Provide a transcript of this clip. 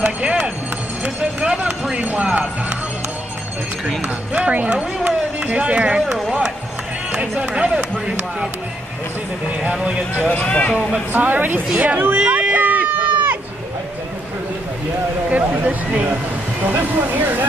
Again, it's another Preem lap. It's cream lap. Cream. Are we wearing these guys out or what? It's another Preem lap. They seem to be handling it just fine. So I already see him. Good positioning. So this one here now.